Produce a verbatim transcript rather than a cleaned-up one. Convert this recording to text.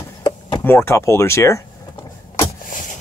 More cup holders here.